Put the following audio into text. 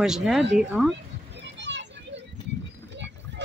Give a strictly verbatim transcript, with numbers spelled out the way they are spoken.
هادئة.